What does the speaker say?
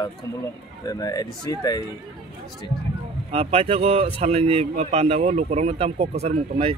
Khumulwng ADC tai state. Paithago salnwini pandao lukurokno tamo kok kwcharmung tongnai?